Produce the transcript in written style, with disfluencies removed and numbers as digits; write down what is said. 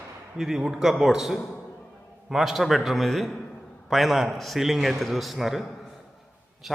ఇది would cupboards, master bedroom ఇది. పైన సీలింగ్ అయితే చూస్తున్నారు.